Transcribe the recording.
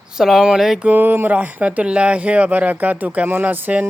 সালামু আলাইকুম রহমতুল্লাহ বারাকাতু। কেমন আছেন?